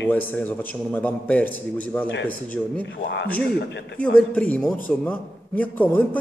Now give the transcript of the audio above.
Può essere, ne so, facciamo nome Van Persie, di cui si parla in questi giorni, dice io per primo, insomma, mi accomodo in